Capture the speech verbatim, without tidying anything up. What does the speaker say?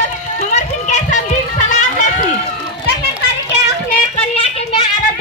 हमर सिन के समधिन सलाम लेसी। तखन तरीके अपने कन्या के मैं।